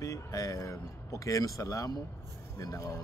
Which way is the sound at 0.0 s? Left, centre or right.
Left.